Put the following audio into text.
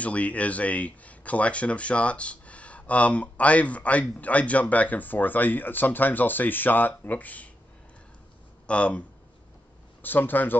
Usually is a collection of shots. I jump back and forth. Sometimes I'll say shot. Whoops. Sometimes I'll